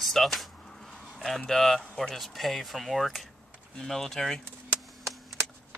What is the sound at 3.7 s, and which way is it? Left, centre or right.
Speech, centre.